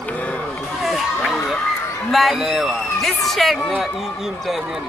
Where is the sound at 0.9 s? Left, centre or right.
Centre.